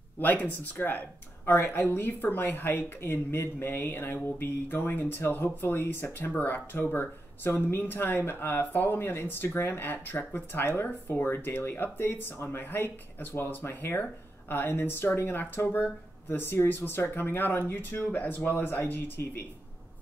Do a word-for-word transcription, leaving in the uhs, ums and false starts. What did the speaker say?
Like and subscribe. All right, I leave for my hike in mid-May, and I will be going until hopefully September or October. So in the meantime, uh, follow me on Instagram at Trek with Tyler for daily updates on my hike as well as my hair. Uh, and then starting in October, the series will start coming out on YouTube as well as I G T V.